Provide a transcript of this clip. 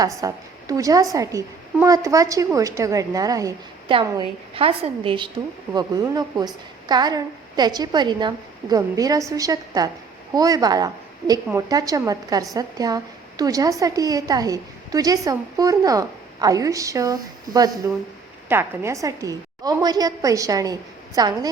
तासात तुझ्यासाठी महत्त्वाची गोष्ट घडणार आहे. त्यामुळे हा संदेश तू वगळू नकोस, कारण त्याचे परिणाम गंभीर असू शकतात. होय बाळा, एक मोठा चमत्कार सध्या तुझ्यासाठी येत आहे, तुझे संपूर्ण आयुष्य बदलून टाकण्यासाठी. अमर्याद पैशाने चांगले.